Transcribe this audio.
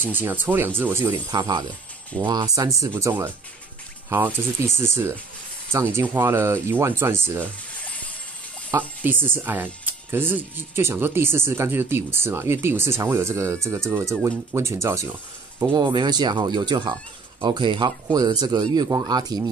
星星啊，抽两只我是有点怕怕的。哇，3次不中了。好，这是第4次了，这样已经花了1万钻石了。啊，第4次，哎呀，可是就想说第4次干脆就第5次嘛，因为第5次才会有这个温泉造型哦。不过没关系啊，哈，有就好。OK，好，获得这个月光阿提密。